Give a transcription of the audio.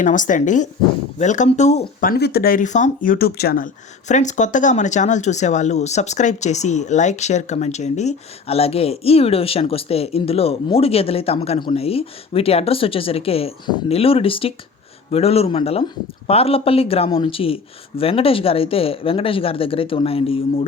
నమస్తే అండి, welcome to Panvith dairy farm YouTube channel. Friends, కొత్తగా మన ఛానల్ చూసేవాళ్ళు సబ్స్క్రైబ్ చేసి like, share, comment చేయండి. అలాగే ఈ వీడియో విషయానికి వస్తే ఇందులో 3 గేదెలు అయితే అమ్మకానికి ఉన్నాయి. వీటి అడ్రస్ వచ్చేసరికి నెల్లూరు డిస్టిక్ విడవలూరు మండలం పార్లపల్లి గ్రామం నుంచి వెంకటేష్ గారి దగ్గర అయితే ఉన్నాయండి ఈ 3.